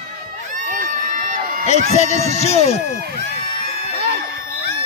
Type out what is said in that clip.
8 seconds to shoot.